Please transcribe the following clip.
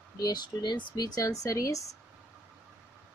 Dear students, which answer is?